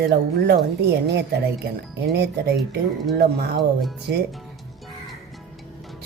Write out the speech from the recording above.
இதில் உள்ளே வந்து எண்ணெயை தடவிக்கணும். எண்ணெயை தடவிட்டு உள்ளே மாவை வச்சு.